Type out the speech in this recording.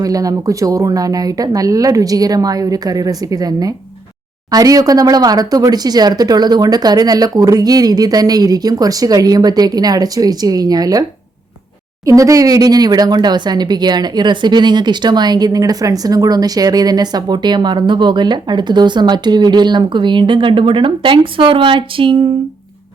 നമുക്ക് ചോറുണ്ണാനായിട്ട്. നല്ല രുചികരമായ ഒരു കറി റെസിപ്പി തന്നെ. അരിയൊക്കെ നമ്മൾ വറുത്ത് പൊടിച്ച് ചേർത്തിട്ടുള്ളത് കൊണ്ട് കറി നല്ല കുറുകിയ രീതിയിൽ തന്നെ ഇരിക്കും കുറച്ച് കഴിയുമ്പോഴത്തേക്കിനെ അടച്ചു വെച്ച് കഴിഞ്ഞാൽ. ഇന്നത്തെ ഈ വീഡിയോ ഞാൻ ഇവിടം കൊണ്ട് അവസാനിപ്പിക്കുകയാണ്. ഈ റെസിപ്പി നിങ്ങൾക്ക് ഇഷ്ടമായെങ്കിൽ നിങ്ങളുടെ ഫ്രണ്ട്സിനും കൂടെ ഒന്ന് ഷെയർ ചെയ്ത് എന്നെ സപ്പോർട്ട് ചെയ്യാൻ മറന്നു പോകല്ല. അടുത്ത ദിവസം മറ്റൊരു വീഡിയോയിൽ നമുക്ക് വീണ്ടും കണ്ടുമുട്ടണം. Thanks for watching.